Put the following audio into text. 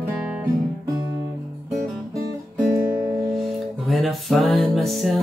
When I find myself.